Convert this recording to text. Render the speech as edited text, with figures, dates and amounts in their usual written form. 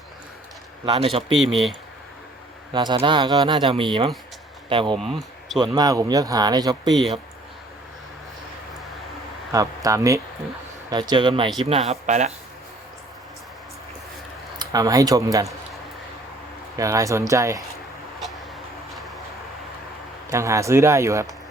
ร้านใน Shopee มี Lazada ก็น่าจะมีมั้ง แต่ผมส่วนมากผมจะหาใน Shopee ครับ ครับ ตามนี้ แล้วเจอกันใหม่คลิปหน้าครับ ไปละ เอามาให้ชมกัน เผื่อใครสนใจ ยังหาซื้อได้อยู่ครับ